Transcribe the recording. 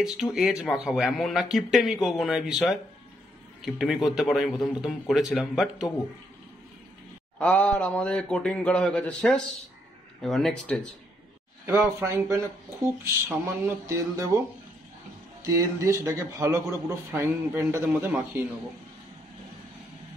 Age to age মাখাবো, এমন না কিপটেমি করবো না এই বিষয়। কিপটেমি করতে পারো, আমি প্রথম প্রথম করেছিলাম, বাট তবু। আর আমাদের কোটিং করা হয়ে গেছে শেষ। এবার নেক্সট স্টেজ। এবার ফ্রাইং প্যানে খুব সামান্য তেল দেব। তেল দিয়ে সেটাকে ভালো করে পুরো ফ্রাইং প্যানটার মধ্যে মাখিয়ে নেবো।